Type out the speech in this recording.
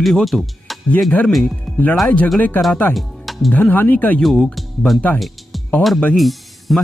हो तो ये घर में लड़ाई झगड़े कराता है, धन हानि का योग बनता है। और वहीं।